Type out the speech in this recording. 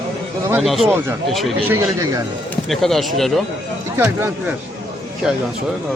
Ondan O zaman iki sonra olacak. Eşe gelecek. Eşe gelecek yani. Ne kadar sürer o? 2 ay falan sürer. 2 aydan sonra.